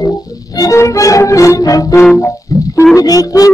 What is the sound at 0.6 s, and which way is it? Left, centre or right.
Music, left.